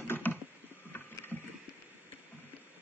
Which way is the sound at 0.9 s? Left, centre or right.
Left.